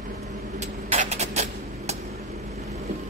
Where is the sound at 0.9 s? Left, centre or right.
Right.